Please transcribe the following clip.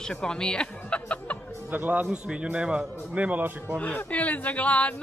Pomije. Za gladnu svinju nema loših pomija. Ili za gladnu.